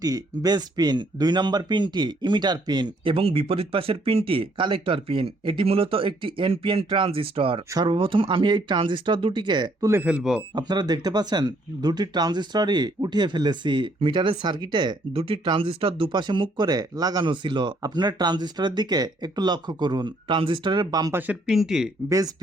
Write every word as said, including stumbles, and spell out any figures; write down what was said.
Base pin, দুই নম্বর পিনটি emitter pin এবং বিপরীত পাশের পিনটি কালেক্টর পিন। এটি মূলত একটি এনপিএন ট্রানজিস্টর। সর্বপ্রথম আমি এই ট্রানজিস্টর দুটিকে তুলে ফেলবো। আপনারা দেখতে পাচ্ছেন, দুটি ট্রানজিস্টরই উঠিয়ে ফেলেছি। মিটারের সার্কিটে দুটি ট্রানজিস্টর দুপাশে মুখ করে লাগানো ছিল। আপনারা ট্রানজিস্টরের দিকে একটু লক্ষ্য করুন। ট্রানজিস্টরের বাম পাশের পিনটি বেস।